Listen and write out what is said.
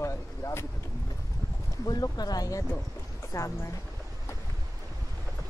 Grabe. Bulok na raya do. Summer.